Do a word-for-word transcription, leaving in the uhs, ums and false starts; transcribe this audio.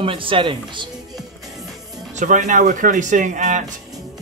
Settings. So right now we're currently sitting at